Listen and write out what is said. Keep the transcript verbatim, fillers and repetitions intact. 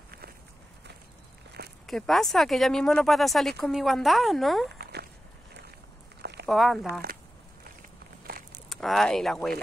¿Qué pasa? Que ella mismo no pueda salir conmigo a andar, ¿no? Pues anda. Ay, la abuela.